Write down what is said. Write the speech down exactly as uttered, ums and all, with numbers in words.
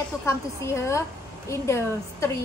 To come to see her in the street.